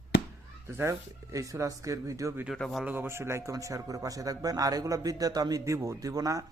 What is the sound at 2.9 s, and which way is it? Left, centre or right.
Speech, right.